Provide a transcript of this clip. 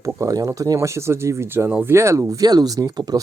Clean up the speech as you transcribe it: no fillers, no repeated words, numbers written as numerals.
Pokolenia, no to nie ma się co dziwić, że no wielu, wielu z nich po prostu.